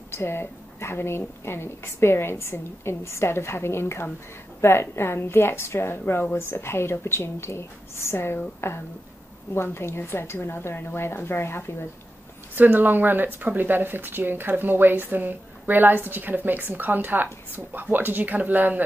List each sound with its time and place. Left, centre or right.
0.1 s a woman's voice: left
12.5 s speech: right